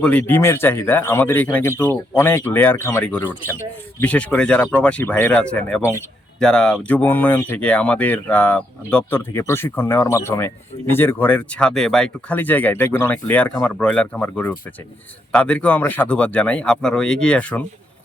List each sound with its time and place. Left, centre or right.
0.0 s speech: centre